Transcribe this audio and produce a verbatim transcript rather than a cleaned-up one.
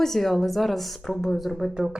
Але зараз спробую зробити окремо.